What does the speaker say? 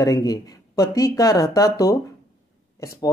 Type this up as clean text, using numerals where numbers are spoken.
करेंगे। पति का रहता तो।